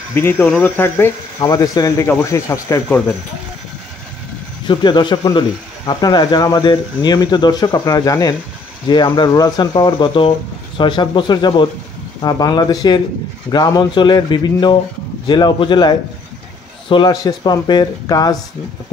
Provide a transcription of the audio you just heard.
বিনীত অনুরোধ থাকবে, আমাদের চ্যানেলটিকে অবশ্যই সাবস্ক্রাইব করবেন। সুপ্রিয় দর্শক মণ্ডলী, আপনারা যারা আমাদের নিয়মিত দর্শক, আপনারা জানেন যে আমরা রুরাল সান পাওয়ার গত 6-7 বছর যাবৎ বাংলাদেশের গ্রাম অঞ্চলের বিভিন্ন জেলা উপজেলায় সোলার সেচ পাম্পের কাজ।